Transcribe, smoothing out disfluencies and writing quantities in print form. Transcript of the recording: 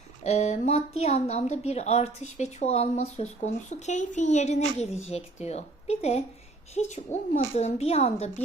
Maddi anlamda bir artış ve çoğalma söz konusu. Keyfin yerine gelecek diyor. Bir de hiç ummadığın bir anda bir